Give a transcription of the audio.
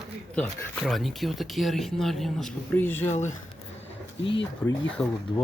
Так, краніки отакі оригінальні у нас поприїжджали. І приїхало два.